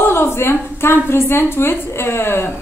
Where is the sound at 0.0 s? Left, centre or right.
Left.